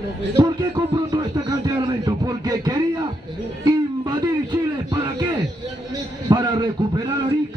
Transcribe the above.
¿Por qué compró toda esta cantidad de armamento? Porque quería invadir Chile. ¿Para qué? Para recuperar Arica.